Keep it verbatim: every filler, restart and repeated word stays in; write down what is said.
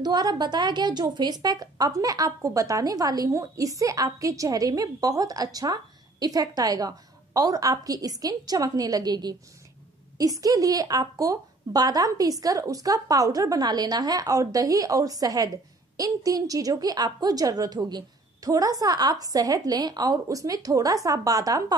द्वारा बताया गया जो फेस पैक अब मैं आपको बताने वाली हूँ, इससे आपके चेहरे में बहुत अच्छा इफेक्ट आएगा और आपकी स्किन चमकने लगेगी। इसके लिए आपको बादाम पीसकर उसका पाउडर बना लेना है और दही और शहद, इन तीन चीजों की आपको जरूरत होगी। थोड़ा सा आप शहद लें और उसमें थोड़ा सा बादाम।